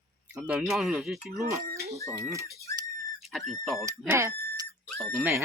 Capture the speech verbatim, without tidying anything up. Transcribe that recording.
Đời nhau là chứ luôn à, nó tỏ hai chừng tỏ Mẹ. Tỏ tụi mẹ.